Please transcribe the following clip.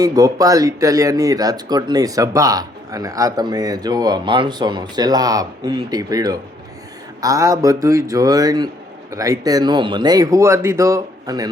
ગોપાલ ઇટાલિયાની રાજકોટની સભા અને આ તમે જુઓ, માણસોનો સેલાબ ઉમટી પડ્યો. આ બધું જોઈને રાતે નો મને હુવા દીધો અને.